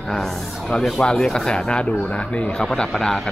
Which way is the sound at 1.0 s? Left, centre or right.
Centre.